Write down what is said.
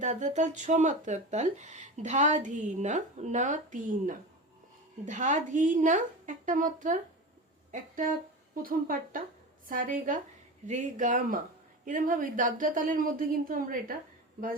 দাদরা তাল 6 মাত্রার তাল, ধা ধি না না তি না, ধা ধি না একটা মাত্রার একটা প্রথম পার্টটা, সা রে গা রে গা মা, এরকম ভাবে দাদরা তালের মধ্যে কিন্তু আমরা এটা।